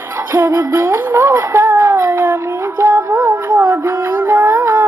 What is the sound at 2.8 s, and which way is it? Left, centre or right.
Music, right.